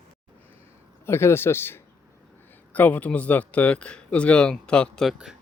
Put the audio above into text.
Arkadaşlar, kaputumuzu taktık, ızgalarını taktık.